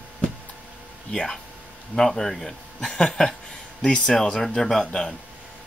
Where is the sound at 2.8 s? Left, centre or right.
Left.